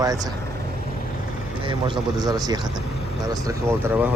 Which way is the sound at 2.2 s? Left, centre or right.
Centre.